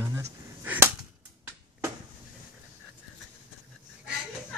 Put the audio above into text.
On this?